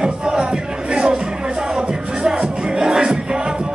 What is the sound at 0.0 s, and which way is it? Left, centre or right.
Music, right.